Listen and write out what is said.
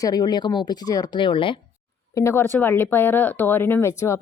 ചെറിയുള്ളിയൊക്കെ മൂപ്പിച്ച് ചേർത്തതേ ഉള്ളേ. പിന്നെ കുറച്ച് വള്ളിപ്പയർ തോരനും വെച്ചു.